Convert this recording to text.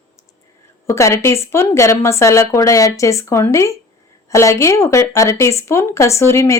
ఒక అర tea spoon garam masala కూడా యాడ్ చేసుకోండి. అలాగే ఒక అర టీ స్పూన్ కసూరి.